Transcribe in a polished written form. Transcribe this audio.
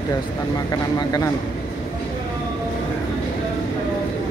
Ada stand makanan-makanan.